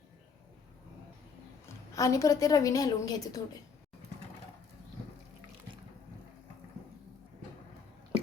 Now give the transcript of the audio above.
आणि परत ते रवीने हलवून घ्यायचं थोडे.